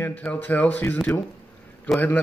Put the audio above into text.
Telltale Season 2. Go ahead and let